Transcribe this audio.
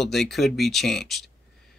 They could be changed.